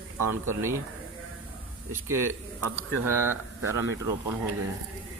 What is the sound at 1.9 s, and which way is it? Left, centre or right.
Speech, centre.